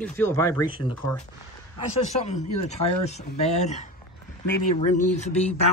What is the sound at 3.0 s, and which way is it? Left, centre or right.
Speech, centre.